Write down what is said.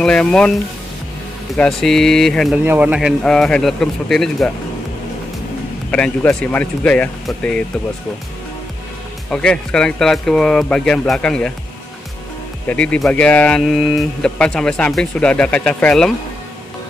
Lemon, dikasih handlenya warna handle chrome seperti ini juga keren juga sih, manis juga ya, seperti itu bosku. Oke, sekarang kita lihat ke bagian belakang ya. Jadi di bagian depan sampai samping sudah ada kaca film.